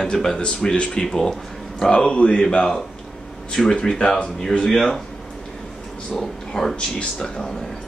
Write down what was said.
Invented by the Swedish people probably about 2,000 or 3,000 years ago. There's a little hard cheese stuck on there.